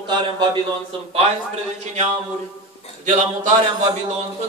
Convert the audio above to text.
Mutarea în Babilon sunt 14 neamuri, de la mutarea în Babilon până